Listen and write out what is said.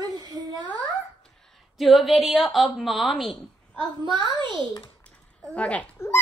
Do a video of mommy. Of mommy. Okay.